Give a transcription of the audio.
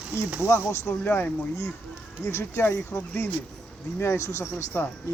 І благословляємо їх, їх життя, їх родини в ім'я Ісуса Христа.